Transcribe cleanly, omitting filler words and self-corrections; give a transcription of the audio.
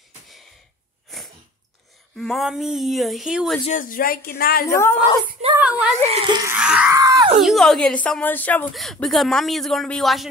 Mommy, he was just drinking out of the No, I wasn't. No, I wasn't. You gonna get in so much trouble because mommy is gonna be watching.